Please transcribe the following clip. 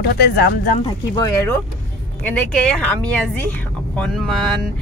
মুঠতে জাম জাম থাকিবই আৰু। এনেকেই আমি আজি অকণমান।